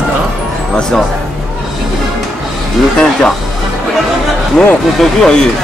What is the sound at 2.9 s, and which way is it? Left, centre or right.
Speech, centre.